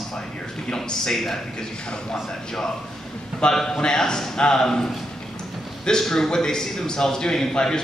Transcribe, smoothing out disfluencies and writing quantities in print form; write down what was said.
5 years, but you don't say that because you kind of want that job. But when I asked this crew what they see themselves doing in 5 years,